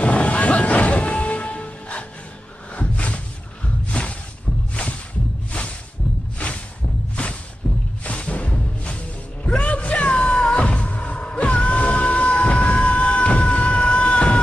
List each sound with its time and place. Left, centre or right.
0.0 s music: left
2.7 s a sound: left
3.9 s music: left
6.3 s a sound: left
7.2 s music: left
7.6 s music: centre
8.0 s music: left